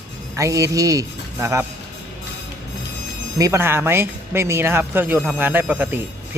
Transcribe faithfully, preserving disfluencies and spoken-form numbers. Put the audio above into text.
ไอ เอ ที นะครับ มีปัญหาไหมไม่มีนะครับ เครื่องยนต์ทำงานได้ปกติ